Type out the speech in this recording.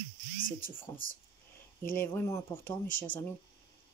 cette souffrance. Il est vraiment important, mes chers amis,